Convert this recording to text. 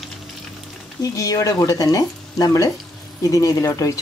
ഈ ഗീയോടെ കൂടെ തന്നെ നമ്മൾ ഇതിനെ ഇതിലോട്ട് ഒഴിച്ചു.